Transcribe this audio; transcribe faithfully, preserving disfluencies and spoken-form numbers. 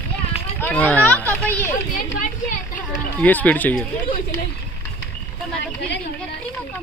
हाँ, ये स्पीड चाहिए।